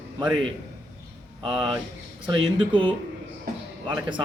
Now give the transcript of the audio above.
మరి అసలు ఎందుకు వాళ్ళకి?